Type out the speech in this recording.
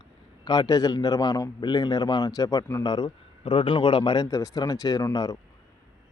కాటేజీల నిర్మాణం, బిల్డింగ్ నిర్మాణం చేపట్టనున్నారు. రోడ్లను కూడా మరింత విస్తరణ చేయనున్నారు.